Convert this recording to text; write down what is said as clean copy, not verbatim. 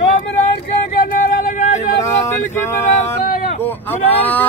इमरान खान का नारा लगाएगा, इमरान खान को।